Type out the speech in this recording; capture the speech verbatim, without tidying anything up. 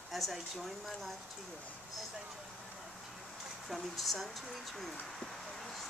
As I join my life to yours. As I join my life to yours. From each sun to each moon. From each